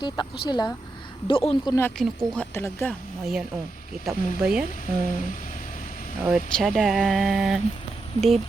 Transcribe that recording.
Kita ko sila, doon ko na kinukuha talaga. Ayan oh, kita mo ba yan? Oh. Oh, tsadan. Di